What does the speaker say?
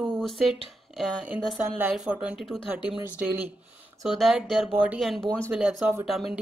To sit in the sunlight for 20 to 30 minutes daily so that their body and bones will absorb vitamin D.